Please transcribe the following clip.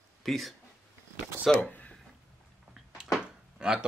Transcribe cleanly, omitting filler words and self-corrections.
Peace. So, I'm not